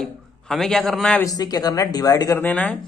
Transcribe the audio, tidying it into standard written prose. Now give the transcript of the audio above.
हमें क्या करना है, अब इससे क्या करना है, डिवाइड कर देना है।